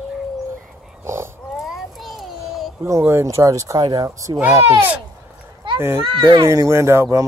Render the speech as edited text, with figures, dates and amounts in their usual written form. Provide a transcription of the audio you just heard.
We're gonna go ahead and try this kite out, see what happens. And barely any wind out, but I'm